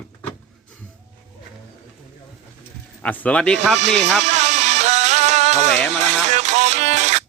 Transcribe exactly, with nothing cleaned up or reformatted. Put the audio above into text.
อ่ะสวัสดีครับนี่ครับ แขวมาแล้วครับ คือผม